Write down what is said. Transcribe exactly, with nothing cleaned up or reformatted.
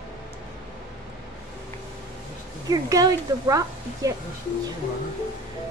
You're going the wrong. Yeah. That's the one.